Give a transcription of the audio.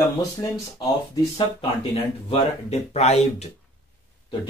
The Muslims of the subcontinent were deprived. तो।